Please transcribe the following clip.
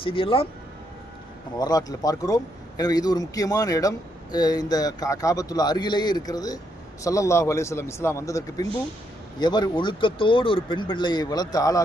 செய்தியெல்லாம் நம்ம வரலாற்றில் பார்க்கிறோம். எனவே இது ஒரு முக்கியமான இடம். இந்த காபத்துல்லா அருகிலேயே இருக்கிறது. ஸல்லல்லாஹு அலைஹி வஸல்லம் இஸ்லாம் வந்ததற்கு பின்பு எவர் ஒழுக்கத்தோடு ஒரு பெண் பிள்ளையை வளர்த்து ஆளாக.